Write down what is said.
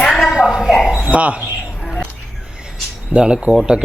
ആ ഇതാണ് കോട്ടക്കൽ.